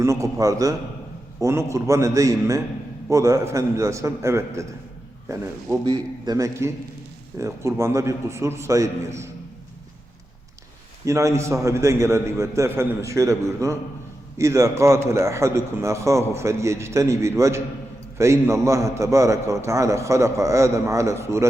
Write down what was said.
Kopardı. Onu kurban edeyim mi? O da Efendimiz Aleyhisselam evet dedi. Yani o bir demek ki kurbanda bir kusur sayılmıyor. Yine aynı sahabiden gelen rivayette Efendimiz şöyle buyurdu. İzâ qâtele ahadukum ahâhu felyectenibil vech fe innallâhe tebâreke ve teâlâ halaka Âdem alâ.